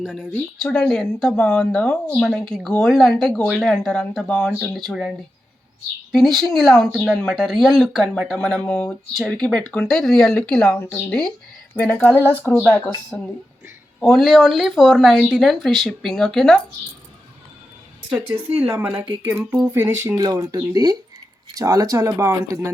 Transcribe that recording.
అనేది. చూడండి ఎంత బాగుందో. మనకి గోల్డ్ అంటే గోల్డే అంటారు, అంత బాగుంటుంది చూడండి. ఫినిషింగ్ ఇలా ఉంటుంది అనమాట, రియల్ లుక్ అనమాట. మనము చెవికి పెట్టుకుంటే రియల్ లుక్ ఇలా ఉంటుంది. వెనకాల ఇలా స్క్రూ బ్యాక్ వస్తుంది. Only 499 free shipping, ఓకేనా? నెక్స్ట్ వచ్చేసి ఇలా మనకి కెంపు ఫినిషింగ్లో ఉంటుంది. చాలా చాలా బాగుంటుంది.